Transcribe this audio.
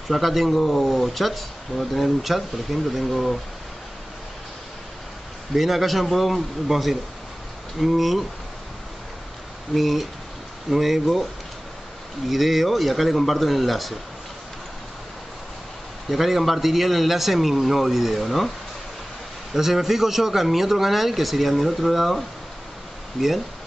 Yo acá tengo chats, voy a tener un chat, por ejemplo, tengo... Ven, acá yo puedo, vamos a decir, mi nuevo video, y acá le comparto el enlace. Y acá le compartiría el enlace a mi nuevo video, ¿no? Entonces me fijo yo acá en mi otro canal, que sería en el otro lado. Bien.